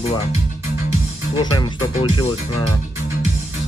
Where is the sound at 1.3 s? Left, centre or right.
Centre.